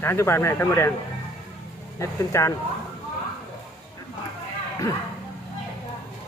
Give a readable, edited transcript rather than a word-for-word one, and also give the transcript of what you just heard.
จานจักบาทแม่ไข่มดแดง เฮ็ดเป็นจาน